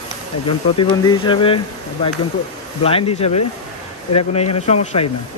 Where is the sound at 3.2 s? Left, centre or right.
Centre.